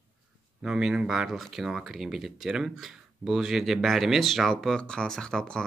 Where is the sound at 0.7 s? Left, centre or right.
Centre.